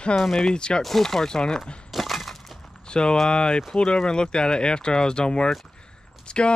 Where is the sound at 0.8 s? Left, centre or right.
Centre.